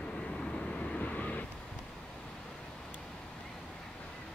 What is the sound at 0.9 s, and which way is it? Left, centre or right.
Vehicle, left.